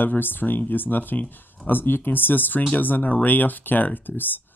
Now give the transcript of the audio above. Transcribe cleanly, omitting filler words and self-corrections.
String is nothing. As you can see, a string as an array of characters.